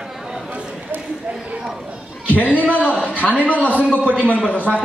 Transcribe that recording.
खेल्नेमा खानेमा लसुनको पोटी मनपर्छ। स्वास्थ्य।